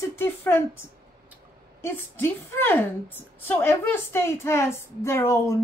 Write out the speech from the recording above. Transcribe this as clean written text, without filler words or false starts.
It's different. So every state has their own.